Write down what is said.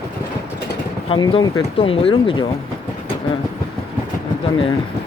황동, 백동 뭐 이런 거죠. 예. 그 다음에.